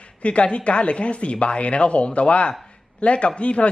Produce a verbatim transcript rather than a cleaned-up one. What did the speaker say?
คือการที่การ์ดเหลือแค่ สี่ ใบนะครับผม แต่ว่าแลกกับที่พลัง